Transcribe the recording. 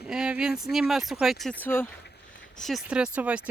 Więc nie ma, słuchajcie, co się stresować.